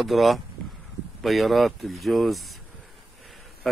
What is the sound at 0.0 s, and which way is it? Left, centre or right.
Speech, centre.